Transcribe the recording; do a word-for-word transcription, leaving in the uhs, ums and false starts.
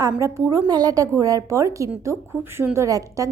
আমরা পুরো মেলাটা ঘোরার পর কিন্তু খুব সুন্দর একটা।